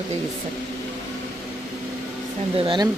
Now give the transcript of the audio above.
Değilsin. Sen de benim.